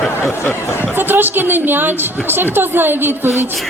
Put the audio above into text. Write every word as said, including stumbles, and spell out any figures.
Це трошки не м'яч. Ще хто знає відповідь?